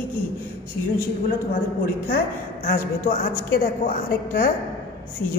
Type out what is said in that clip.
কি সৃজনশীলগুলো তোমাদের পরীক্ষায় আসবে। তো আজকে দেখো আরেকটা।